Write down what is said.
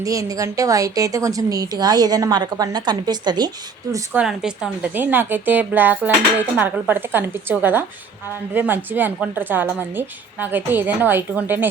ఎందుకంటే వైట్ అయితే కొంచెం నీట్గా ఏదైనా మరక పడినా కనిపిస్తుంది, తుడుచుకోవాలనిపిస్తూ ఉంటుంది. నాకైతే బ్లాక్ లాంటివి అయితే మరకలు పడితే కనిపించవు కదా, అలాంటివి మంచివి అనుకుంటారు చాలామంది. నాకైతే ఏదైనా వైట్గా ఉంటేనే.